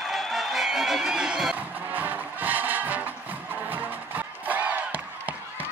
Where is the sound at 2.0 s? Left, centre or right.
Right.